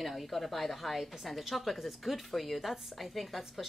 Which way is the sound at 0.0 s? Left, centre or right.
Centre.